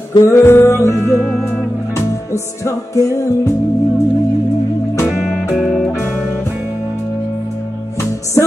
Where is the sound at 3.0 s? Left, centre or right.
Left.